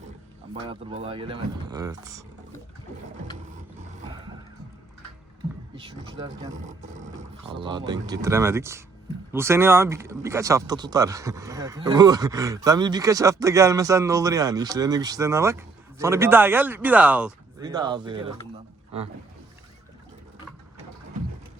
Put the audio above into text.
Ben bayağıdır balığa gelemedim. Evet. İş güç derken Allah denk getiremedik. Bu seni abi birkaç hafta tutar. Bu sen birkaç hafta gelmesen ne olur yani. İşlerine güçlerine bak. Sonra bir daha gel, bir daha al. Bir daha al zehri. En azından.